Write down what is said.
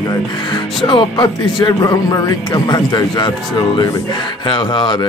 So Patty said Rosemary Commandos, absolutely. How hard.